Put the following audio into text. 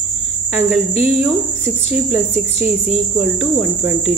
Angle டியும் 60 plus 60 is equal to 120.